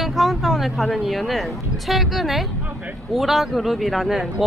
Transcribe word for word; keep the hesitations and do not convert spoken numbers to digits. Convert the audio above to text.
카운타운을 가는 이유는 최근에 오라 그룹이라는.